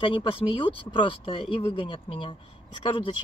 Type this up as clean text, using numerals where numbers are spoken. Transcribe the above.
Они посмеются просто и выгонят меня. И скажут, зачем.